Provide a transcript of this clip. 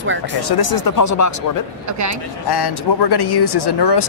Works. Okay, so this is the Puzzlebox Orbit. Okay. And what we're going to use is a Neuros